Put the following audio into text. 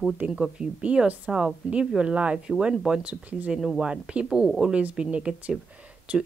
Think of you. Be yourself. Live your life. You weren't born to please anyone. People will always be negative to.